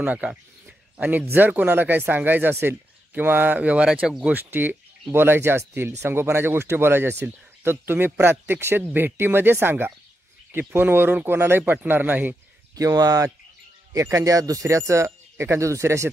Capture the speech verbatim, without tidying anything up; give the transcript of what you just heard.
नका. आणि जर कोणाला काही सांगायचं असेल किंवा व्यवहाराच्या गोष्टी बोलायच्या असतील, संगोपनाच्या गोष्टी बोलायच्या असतील, तर तुम्ही प्रत्यक्षात भेटीमध्ये सांगा की फोनवरून कोणालाही पटणार नाही किंवा एखाद्या दुसऱ्याचं एखाद्या दुसऱ्या.